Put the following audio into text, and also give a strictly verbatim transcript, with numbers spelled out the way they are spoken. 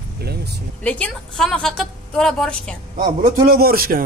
Bilamiz. Lekin hamma haqqi to'lab borishgan. Ha, bular to'lab borishgan.